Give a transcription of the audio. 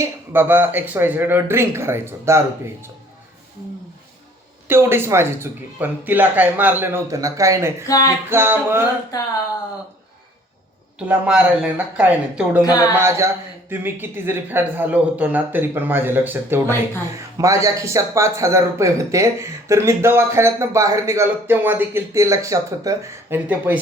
बाबा XYZ drink करायचो, दारू प्यायचो, तेवढीच माझी चुकी. पण तिला काय मारलं नव्हतं ना, काय नाही. काय मी काम खोटं बोलता? तुला मारायला नाही ना, काय नाही, तेवढं मला काय? माझ्या तुम्ही किती जरी फॅट झालो होतो ना, तरी पण माझ्या लक्षात तेवढं आहे. माहित आहे. माझ्या खिशात 5000 रुपये होते, तर मी दवाखान्यातनं बाहेर निघालो तेव्हा देखील ते लक्षात होतं आणि ते पैसे.